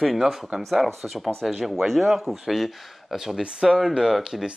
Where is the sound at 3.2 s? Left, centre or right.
Centre.